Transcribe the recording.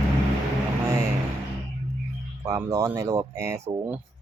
ทำให้ ความร้อนในระบบแอร์สูง